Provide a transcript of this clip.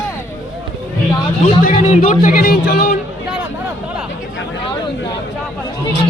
দূর থেকে নিন, দূর থেকে নিন, চলুন।